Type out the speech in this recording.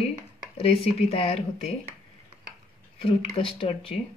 Recipe तयार होते fruit कस्टर्डची.